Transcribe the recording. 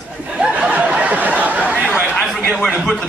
Anyway, I forget where to put the